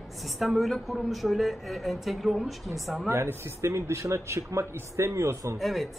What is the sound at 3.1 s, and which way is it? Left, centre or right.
A man's voice, right.